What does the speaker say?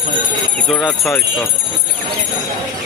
জোড়া 600।